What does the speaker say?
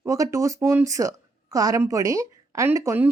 ఒక 2 స్పూన్స్ కారం పొడి అండ్ కొంచెం.